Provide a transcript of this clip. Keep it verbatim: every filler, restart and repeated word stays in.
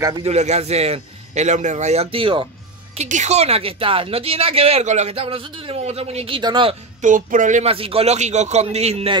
Capítulo que hacen El hombre radioactivo. ¡Qué quejona que estás! No tiene nada que ver con lo que estamos. Nosotros tenemos que mostrar muñequitos, no tus problemas psicológicos con Disney.